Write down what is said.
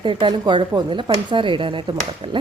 ഇട്ടാലും കുഴപ്പമൊന്നുമില്ല, പഞ്ചസാര ഇടാനായിട്ട് മറക്കല്ലേ.